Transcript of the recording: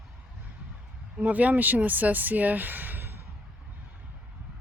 Umawiamy się na sesję.